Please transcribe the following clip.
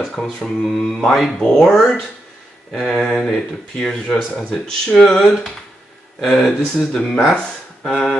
That comes from my board, and it appears just as it should. This is the math.